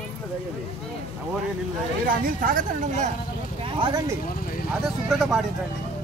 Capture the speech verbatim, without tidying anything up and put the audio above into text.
మీరు ఆ నీళ్ళు తాగతండి, తాగండి, అదే శుభ్రత పాటించండి.